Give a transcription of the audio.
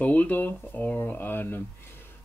Folder or an